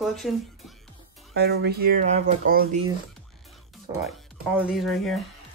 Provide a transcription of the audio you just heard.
Collection. Right over here, I have like all of these. So like all of these right here.